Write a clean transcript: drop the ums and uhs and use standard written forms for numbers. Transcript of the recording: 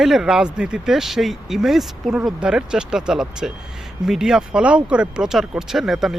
রাজনীতিতে সেই ইমেজ পুনরুদ্ধারের চেষ্টা চালাচ্ছে, মিডিয়া ফলাও করে প্রচার করছে।